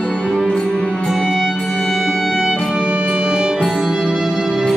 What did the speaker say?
(no speech)